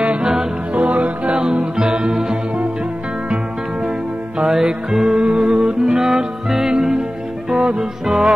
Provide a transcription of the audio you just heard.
Had for counting. I could not think for the thought.